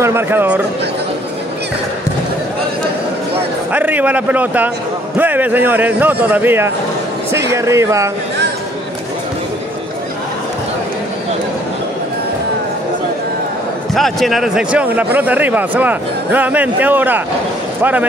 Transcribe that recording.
El marcador. Arriba la pelota. 9, señores. No todavía. Sigue arriba. Sachi en la recepción. La pelota arriba. Se va nuevamente ahora para.